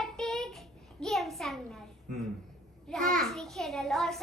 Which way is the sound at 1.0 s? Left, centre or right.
Centre.